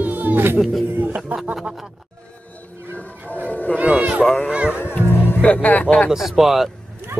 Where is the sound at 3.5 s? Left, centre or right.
Left.